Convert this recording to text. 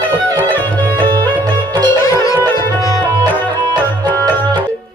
(no speech)